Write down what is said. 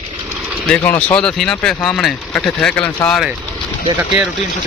ݙیکھو ہݨ سودا تھیندا پئے سامݨے، کٹھے تھئے کھلن سارے۔ ݙیکھا کے روٹین۔